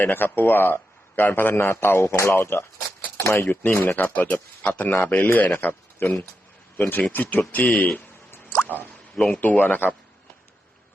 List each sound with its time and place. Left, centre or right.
0.0 s a man's voice: left
3.5 s speech: left
9.1 s speech: centre
9.4 s speech: left